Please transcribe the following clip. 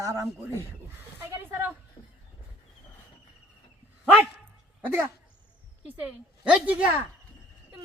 আরাম করি। এই গাড়ি ছাড়ো। হাই, এদিকে আ। কিসে? এইদিকে আ। তুমি।